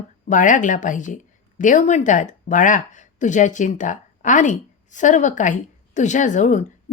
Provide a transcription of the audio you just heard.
बाळगला पाहिजे. देव म्हणतात, बाळा, तुझ्या चिंता आणि सर्व काही तुझ्याजवळून.